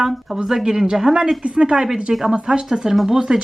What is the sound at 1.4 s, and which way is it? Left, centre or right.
Speech, right.